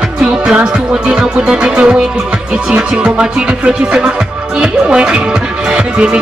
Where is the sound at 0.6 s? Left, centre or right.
Right.